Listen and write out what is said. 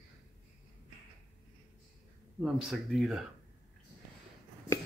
لمسة جديدة.